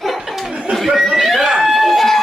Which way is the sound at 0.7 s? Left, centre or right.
Centre.